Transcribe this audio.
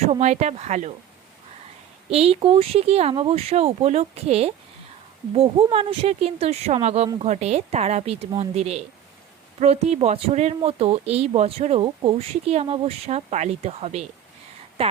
সময়টা ভালো। এই কৌশিকী অমাবস্যা উপলক্ষে বহু মানুষের কিন্তু সমাগম ঘটে তারাপীঠ মন্দিরে। প্রতি বছরের মতো এই বছরও কৌশিকী অমাবস্যা পালিত হবে।